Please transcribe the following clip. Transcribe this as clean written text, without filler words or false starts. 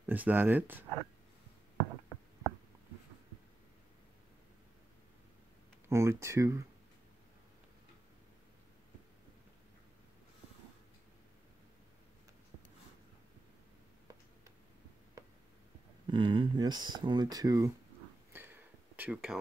Is that it? Only two. Yes, only two counts.